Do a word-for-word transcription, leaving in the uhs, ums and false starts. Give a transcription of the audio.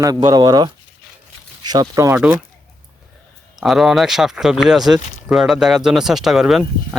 অনেক বড় বড় সব টমেটো, আরও অনেক শাকসবজি আছে, পুরোটা দেখার জন্য চেষ্টা করবেন।